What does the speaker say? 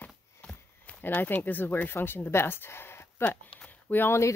And I think this is where he functioned the best. But we all need